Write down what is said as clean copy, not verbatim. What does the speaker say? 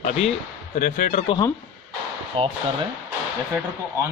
अभी रेफ्रिजरेटर को हम ऑफ कर रहे हैं, रेफ्रिजरेटर को ऑन।